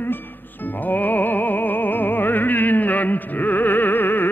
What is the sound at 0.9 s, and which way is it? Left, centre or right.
Opera, left.